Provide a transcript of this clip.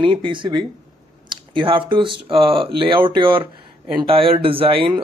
PCB, you have to lay out your entire design.